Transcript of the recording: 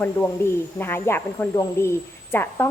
คนดวงดีนะคะอยากเป็นคนดวงดีจะต้อง